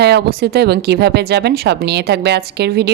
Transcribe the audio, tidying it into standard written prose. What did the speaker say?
অবস্থিত এবং কিভাবে যাবেন সব নিয়ে থাকবে আজকের ভিডিও।